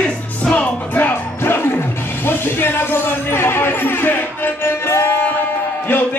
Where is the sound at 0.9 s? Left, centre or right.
Left.